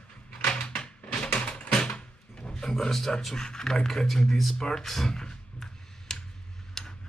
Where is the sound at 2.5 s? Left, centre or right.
Centre.